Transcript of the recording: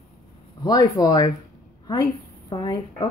High five. High five.